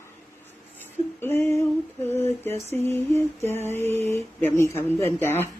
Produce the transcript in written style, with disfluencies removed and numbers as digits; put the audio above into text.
แล้วเธอจะเสียใจ แบบนี้ค่ะเพื่อนๆจ้า